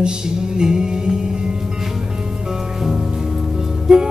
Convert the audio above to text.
心里。